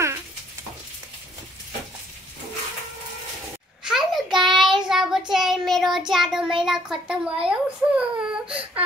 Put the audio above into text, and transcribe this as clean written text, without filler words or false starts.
Hello guys, अब चाहिँ मेरो जाडो महिना खत्तम भयो।